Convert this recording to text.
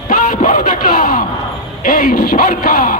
তারপর দেখলাম এই সরকার।